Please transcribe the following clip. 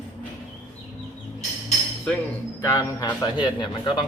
ซึ่งการหาสาเหตุเนี่ยมันก็ต้อง